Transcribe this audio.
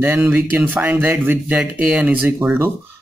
Then we can find that with that an is equal to